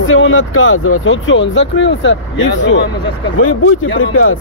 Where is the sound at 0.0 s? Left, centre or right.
Left.